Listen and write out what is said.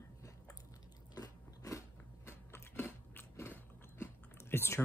It's